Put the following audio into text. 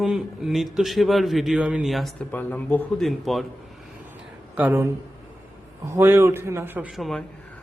নিত্য সেবার ভিডিও আমি নিয়ে আসতে পারলাম বহুদিন পর, কারণ হয়ে ওঠে না সব সময়।